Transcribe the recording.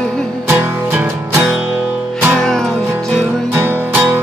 How you doing?